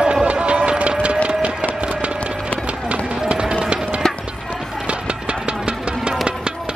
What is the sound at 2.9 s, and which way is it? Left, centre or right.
Run, right.